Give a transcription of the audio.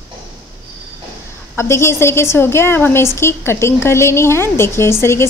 अब देखिए इस तरीके से हो गया है। अब हमें इसकी कटिंग कर लेनी है। देखिए इस तरीके।